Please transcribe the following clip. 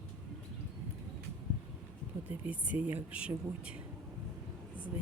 Подивіться, як живуть.